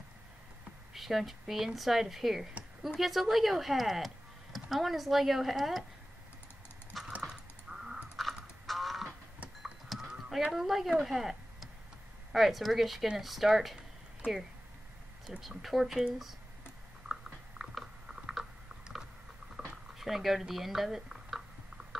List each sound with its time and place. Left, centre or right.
0.9 s speech: centre
7.1 s duck: centre
7.7 s a sound: centre
9.6 s livestock: centre
10.5 s speech: centre
15.4 s speech: centre
17.1 s chewing: centre
19.6 s boiling: centre
20.0 s speech: centre